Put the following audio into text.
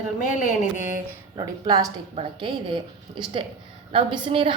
ಮೇಲೆ ಏನಿದೆ ನೋಡಿ, ಪ್ಲಾಸ್ಟಿಕ್ ಬಳಕೆ ಇದೆ. ಇಷ್ಟೇ. ನಾವು ಬಿಸಿನೀರು.